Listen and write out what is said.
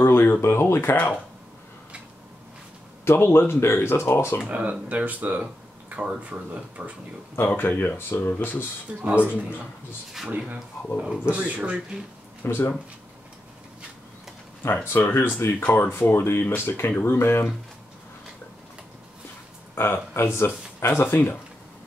Earlier, but holy cow. Double legendaries, that's awesome. There's the card for the first one you opened. Oh, okay, yeah. So this is Legend. What do you have? Hello, this is Repeat. Let me see that. All right, so here's the card for the Mystic Kangaroo Man. As Athena.